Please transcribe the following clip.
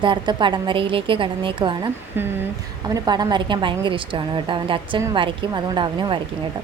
സിദ്ധാർത്ഥ പടം വരയിലേക്ക് കടന്നേക്കുവാണ്. അവന് പടം വരയ്ക്കാൻ ഭയങ്കര ഇഷ്ടമാണ് കേട്ടോ. അവന്റെ അച്ഛൻ വരയ്ക്കും, അതുകൊണ്ട് അവനും വരയ്ക്കും കേട്ടോ.